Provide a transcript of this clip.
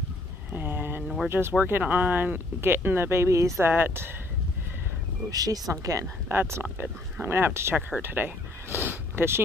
And we're just working on getting the babies that... Oh, she's sunk in. That's not good. I'm gonna have to check her today because she